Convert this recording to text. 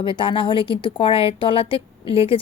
তা না হলে কিন্তু কড়াইয়ের তলাতে লেগে।